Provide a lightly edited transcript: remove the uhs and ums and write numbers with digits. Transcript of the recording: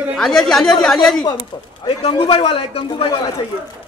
आलिया जी, आलिया जी, आलिया जी। एक गंगूबाई वाला, एक गंगूबाई वाला चाहिए।